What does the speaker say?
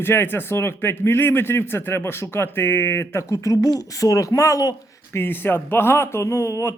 Получається 45 мм, це треба шукати таку трубу. 40 мало, 50 багато. Ну, от.